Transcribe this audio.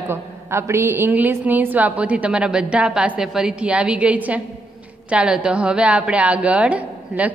આપણી ઇંગ્લિશની સ્વાપોથી તમારા બધા પાસે ફરીથી આવી ગઈ છે. ચાલો, તો હવે આપણે આગળ.